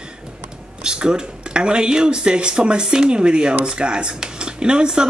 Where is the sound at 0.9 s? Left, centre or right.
Right.